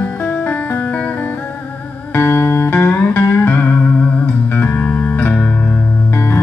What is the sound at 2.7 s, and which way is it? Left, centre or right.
Music, left.